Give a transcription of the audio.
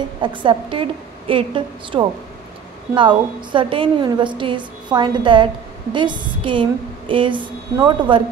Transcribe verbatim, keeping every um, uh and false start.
Accepted it. Stop. Now certain universities find that this scheme is not working.